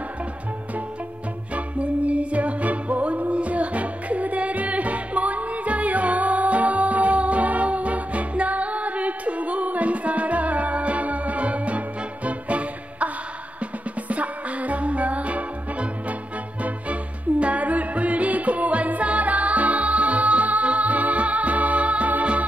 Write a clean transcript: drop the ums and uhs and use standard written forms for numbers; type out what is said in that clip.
못 잊어 못 잊어 그대를 못 잊어요. 나를 두고 간 사람, 아 사랑아, 나를 울리고 간 사람.